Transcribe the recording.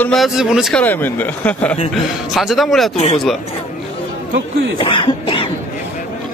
Ko'rmayapsiz, buni chiqaraymi endi? Qanchadan bo'lyapti bu qo'zilar? 900.